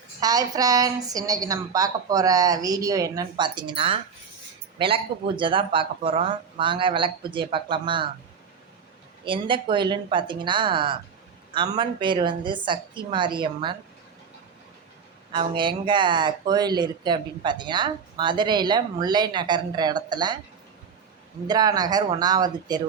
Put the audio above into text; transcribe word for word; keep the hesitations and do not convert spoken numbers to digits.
Hi friends, இன்றைக்கி நம்ம பார்க்க போகிற வீடியோ என்னன்னு பார்த்தீங்கன்னா விளக்கு பூஜை தான் பார்க்க போகிறோம். வாங்க விளக்கு பூஜையை பார்க்கலாமா? எந்த கோயிலுன்னு பார்த்தீங்கன்னா அம்மன் பேர் வந்து சக்தி மாரியம்மன். அவங்க எங்கே கோயில் இருக்குது அப்படின்னு பார்த்தீங்கன்னா மதுரையில் முல்லை நகர்ன்ற இடத்துல இந்திரா நகர் ஒன்றாவது தெரு.